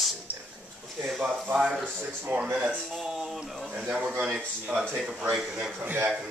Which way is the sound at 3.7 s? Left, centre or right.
Right.